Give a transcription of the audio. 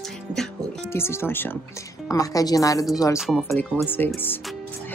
Dá oi, o que vocês estão achando? A marcadinha na área dos olhos, como eu falei com vocês.